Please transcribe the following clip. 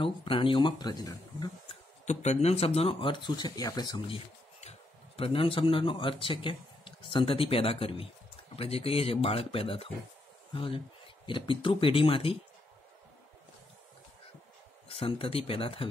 પ્રાણીઓમાં પ્રજનન. તો પ્રજનન શબ્દનો અર્થ શું છે એ આપણે સમજીએ. પ્રજનન શબ્દનો અર્થ છે કે સંતતિ પેદા કરવી. આપણે જે કહીએ છીએ બાળક પેદા થવું, બરાબર છે? એટલે પિતૃ પેઢીમાંથી સંતતિ પેદા થવી.